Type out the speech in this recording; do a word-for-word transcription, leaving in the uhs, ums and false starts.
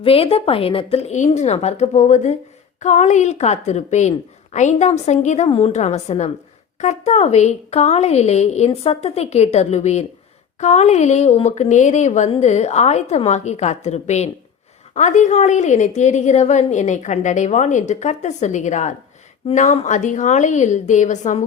வேத பயணத்தில் இன்று நாம் பார்க்க போவது காலையில் காத்திருப்பேன். ஐந்தாம் சங்கீதம் மூன்றாம் வசனம். கர்த்தாவே, காலையிலே என் சத்தத்தை கேட்டருளுவீர். காலையிலே உமக்கு நேரே வந்து ஆயத்தமாகி காத்திருப்பேன். அதிகாலையில் என்னை தேடுகிறவன் என்னை கண்டடைவான் என்று கர்த்தர் சொல்லுகிறார். நாம் அதிகாலையில் தேவ சமூக.